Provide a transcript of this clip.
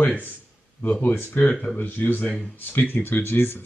Voice of the Holy Spirit that was speaking through Jesus.